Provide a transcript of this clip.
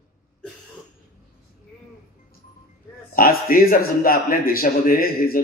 आज ते जर समजा आपल्या देशामध्ये हे जर